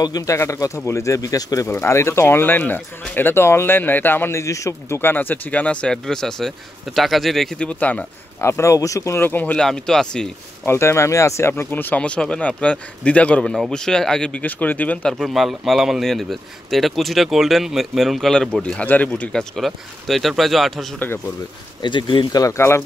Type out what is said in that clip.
অগ্রিম টাকাটার কথা বলি যে বিকাশ করে ফেলেন। আর এটা তো অনলাইন না, এটা তো অনলাইন না, এটা আমার নিজস্ব দোকান আছে, ঠিকানা আছে, অ্যাড্রেস আছে, তো টাকা যে রেখে দিব তা না। আপনারা অবশ্যই কোনো রকম হলে আমি তো আছি, অল টাইম আমি আছি, আপনার কোনো সমস্যা হবে না, আপনারা দ্বিধা করবেন না, অবশ্যই আগে বিকাশ করে দিবেন, তারপর মালামাল নিয়ে নেবেন। তো এটা কুচিটা golden maroon colour body, হাজারি বুটির কাজ করা। তো এটার প্রাইসও 1800 টাকা পড়বে। এই যে গ্রিন কালার, colour.